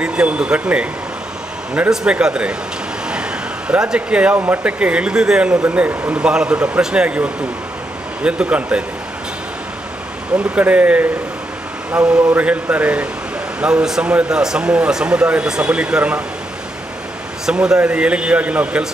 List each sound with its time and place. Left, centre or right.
0.0 s speech: centre
3.1 s a sound: centre
4.6 s speech: centre
10.3 s a man's voice: centre
17.5 s speech: centre